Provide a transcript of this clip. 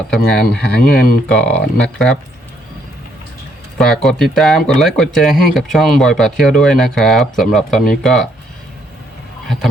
ทำงานหาเงินก่อนนะครับ ฝากกดติดตามกดไลค์กดแชร์ให้กับช่องบอยป่าเที่ยวด้วยนะครับสำหรับตอนนี้ก็ ทำ